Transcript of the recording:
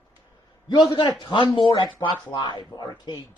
You also got a ton more Xbox Live Arcade.